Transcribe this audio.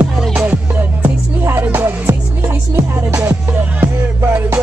How to Dougie, Dougie. Teach me how to Dougie. Teach me how to Dougie, Dougie. Everybody.